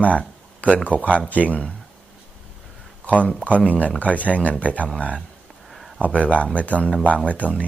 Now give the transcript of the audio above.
มากเกินกว่าความจริง เขามีเงินเขาใช้เงินไปทำงาน เอาไปวางไว้ตรงนั้นวางไว้ตรงนี้